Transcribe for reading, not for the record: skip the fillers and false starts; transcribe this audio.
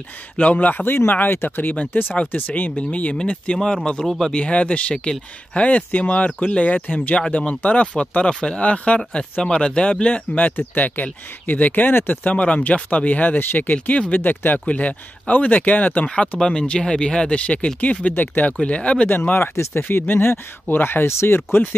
لو ملاحظين معاي تقريبا 99% من الثمار مضروبة بهذا الشكل. هاي الثمار كلياتها مجعدة من طرف، والطرف الآخر الثمرة ذابلة ما تتاكل. إذا كانت الثمرة مجفطة بهذا الشكل كيف بدك تاكلها؟ أو إذا كانت محطبة من جهة بهذا الشكل كيف بدك تاكلها؟ أبدا ما راح تستفيد منها، وراح يصير كل.